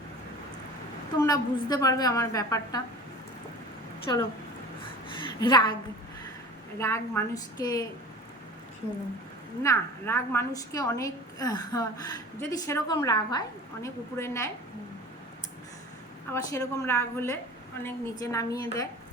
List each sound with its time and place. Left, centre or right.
1.2 s a woman's voice: centre
4.1 s a woman's voice: centre
5.4 s a woman's voice: centre
6.7 s a woman's voice: centre
9.6 s a woman's voice: centre
16.3 s a woman's voice: centre